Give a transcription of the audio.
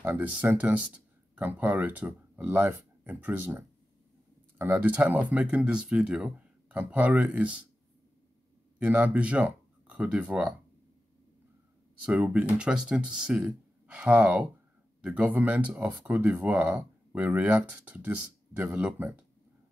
And they sentenced Compaore to a life imprisonment. And at the time of making this video, Compaore is in Abidjan, Côte d'Ivoire. So it will be interesting to see how the government of Côte d'Ivoire will react to this development.